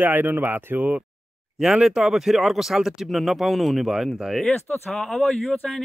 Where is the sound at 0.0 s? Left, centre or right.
Right.